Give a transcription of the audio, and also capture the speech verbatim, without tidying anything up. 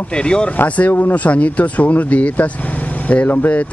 Anterior. Hace unos añitos o unos días, el hombre.